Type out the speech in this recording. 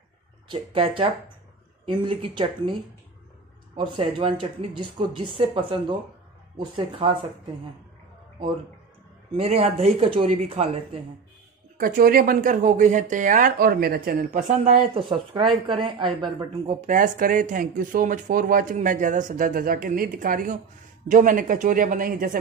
Ketchup, इमली की चटनी और शेजवान चटनी, जिसको जिससे पसंद हो उससे खा सकते हैं। और मेरे यहाँ दही कचौरी भी खा लेते हैं। कचौरियाँ बनकर हो गई है तैयार। और मेरा चैनल पसंद आए तो सब्सक्राइब करें, आई बेल बटन को प्रेस करें। Thank you so much for watching. मैं ज़्यादा सजा धजा के नहीं दिखा रही हूँ, जो मैंने कचौरियाँ बनाई है जैसे।